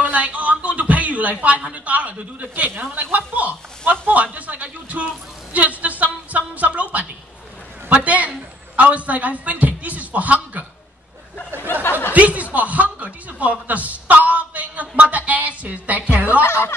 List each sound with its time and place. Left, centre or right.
0.0 s a woman's voice: right
11.8 s a sound: left
12.1 s a man's voice: right
16.4 s speech: left